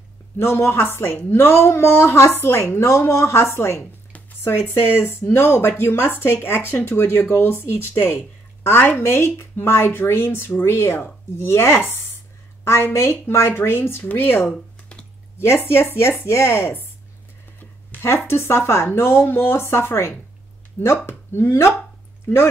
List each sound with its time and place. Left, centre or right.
0.4 s a woman's voice: left
18.0 s a woman's voice: left